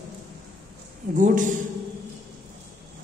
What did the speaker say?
Goods.